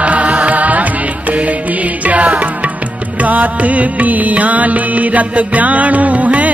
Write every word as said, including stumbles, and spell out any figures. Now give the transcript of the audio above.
एक बीजा। रात बियाली रत ब्याणु है।